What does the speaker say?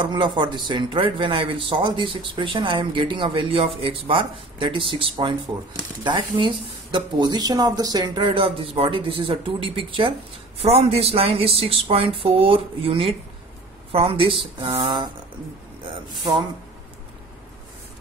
Formula for the centroid. When I will solve this expression, I am getting a value of x bar, that is 6.4. That means the position of the centroid of this body, this is a 2D picture, from this line is 6.4 unit from this from.